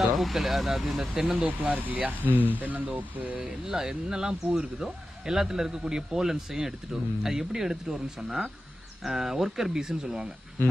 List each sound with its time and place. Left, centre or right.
0.0 s speech: centre
1.3 s speech: right
1.8 s speech: right
3.4 s a man's voice: centre